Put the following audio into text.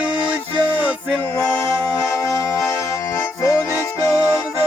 Села, сонечком.